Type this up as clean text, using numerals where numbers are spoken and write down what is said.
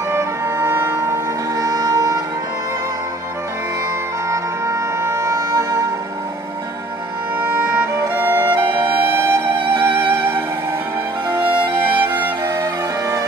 (no speech)